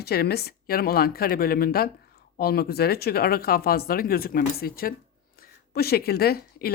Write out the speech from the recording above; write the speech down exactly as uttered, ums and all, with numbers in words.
İçerimiz yarım olan kare bölümünden olmak üzere. Çünkü ara fazlaların gözükmemesi için. Bu şekilde.